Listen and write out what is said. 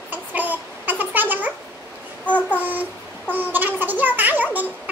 Pag-subscribe lang mo. O kung ganahan mo sa video kaayo, then.